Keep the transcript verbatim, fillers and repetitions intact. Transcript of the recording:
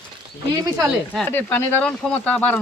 কি মিশালে হ্যাঁ পানি ধারণ ক্ষমতা বাড়ানো।